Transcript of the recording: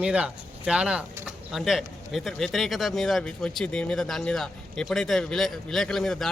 మీద చాలా అంటే వ్యతిరేకత మీద వచ్చి దీని మీద దాని మీద ఎప్పుడైతే విలేకరుల మీద.